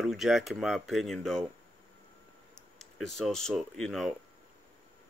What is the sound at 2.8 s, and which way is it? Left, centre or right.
Speech, centre.